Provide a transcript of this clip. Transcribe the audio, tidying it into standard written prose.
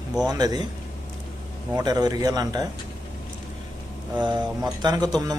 బాగుంది అది. 120 రియాలు అంట. మొత్తానికి 9.